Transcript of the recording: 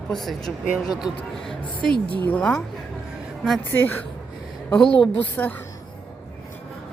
Посиджу, бо я вже тут сиділа на цих глобусах.